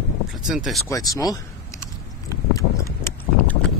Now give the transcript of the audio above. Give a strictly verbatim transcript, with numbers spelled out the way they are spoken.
Placenta is quite small.